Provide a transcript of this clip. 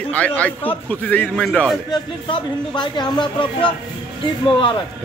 आइ खूब खुशी से ईद मनि रहल है। स्पेशली सब हिंदू भाई के हमरा तरफ से ईद मुबारक।